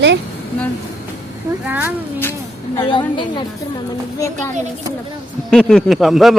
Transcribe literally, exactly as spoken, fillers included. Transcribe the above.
అందరు.